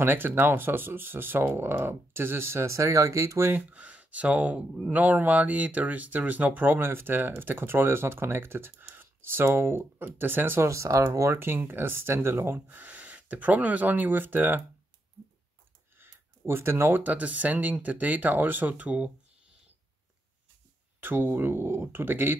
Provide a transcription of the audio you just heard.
Connected now. So this is a serial gateway. So normally there is no problem if the controller is not connected. So the sensors are working as standalone. The problem is only with the node that is sending the data also to the